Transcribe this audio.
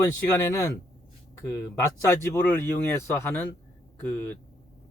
이번 시간에는 그 마사지볼을 이용해서 하는 그